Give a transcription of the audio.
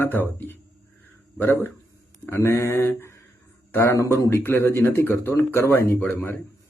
થવા દઈએ, બરાબર? અને તારા નંબર હું ડિક્લેર હજી નથી કરતો અને કરવાય નહીં પડે મારે.